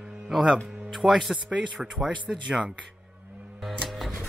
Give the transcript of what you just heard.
And I'll have twice the space for twice the junk.